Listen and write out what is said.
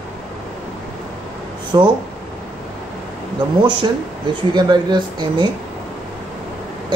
So the motion, which we can write it as MA,